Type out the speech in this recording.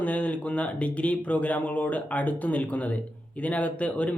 നിലനിൽക്കുന്ന ഡിഗ്രി പ്രോഗ്രാമുകളോട് അടുത്തു നിൽക്കുന്നത്. ഇതിനകത്ത് ഒരു